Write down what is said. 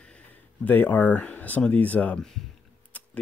They are some of these.